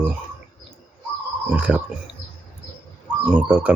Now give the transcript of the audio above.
นะครับ มันก็กำ